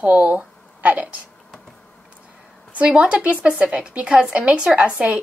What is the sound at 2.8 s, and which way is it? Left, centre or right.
Speech, right.